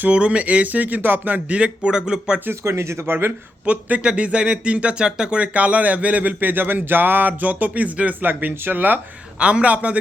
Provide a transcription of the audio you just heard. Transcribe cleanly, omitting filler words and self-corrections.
শোরুমে এসেই কিন্তু আপনার ডিরেক্ট প্রোডাক্টগুলো পারচেস করে নিয়ে যেতে পারবেন। প্রত্যেকটা ডিজাইনের তিনটা চারটা করে কালার অ্যাভেলেবেল পেয়ে যাবেন। যার যত পিস ড্রেস লাগবে ইনশাল্লাহ আমরা আপনাদের।